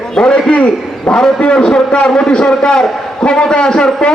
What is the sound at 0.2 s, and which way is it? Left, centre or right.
Speech, centre.